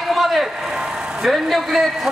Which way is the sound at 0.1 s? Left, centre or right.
Centre.